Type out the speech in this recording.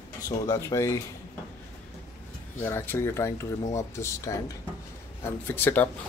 So that's why we are actually trying to remove up this stand and fix it up.